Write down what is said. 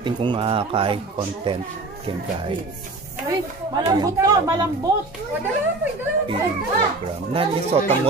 Atin kung kay content keng kay. Ay, malambot to, malambot. Feeding program. Nanu ing sotang mu?